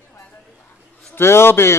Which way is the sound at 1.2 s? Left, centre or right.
Left.